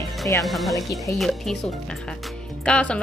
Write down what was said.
พยายามทำภารกิจให้เยอะที่สุดนะคะ ก็สำหรับ